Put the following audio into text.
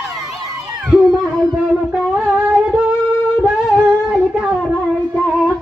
Himai bolukai dudali karaika.